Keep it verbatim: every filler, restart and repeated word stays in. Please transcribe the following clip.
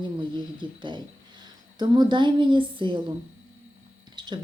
Моїх дітей. Тому дай мені силу, щоб